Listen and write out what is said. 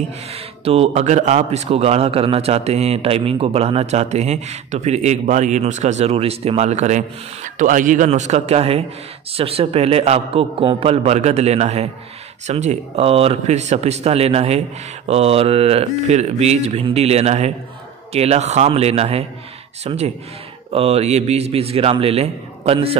तो अगर आप इसको गाढ़ा करना चाहते हैं, टाइमिंग को बढ़ाना चाहते हैं, तो फिर एक बार ये नुस्खा ज़रूर इस्तेमाल करें। तो आइएगा, नुस्खा क्या है। सबसे पहले आपको कोपल बरगद लेना है, समझे, और फिर सपिस्ता लेना है, और फिर बीज भिंडी लेना है, केला खाम लेना है, समझे, और ये 20-20 ग्राम ले लें। कंद।